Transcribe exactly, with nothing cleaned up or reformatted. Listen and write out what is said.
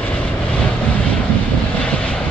(no speech)